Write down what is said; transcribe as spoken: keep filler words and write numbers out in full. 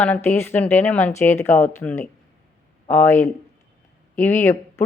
మనం తీస్తుంటేనే మన చేతికి అవుతుంది ఆయిల్. ఇవి ఎప్పుడు.